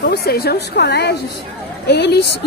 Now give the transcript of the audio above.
Ou seja, os colégios, eles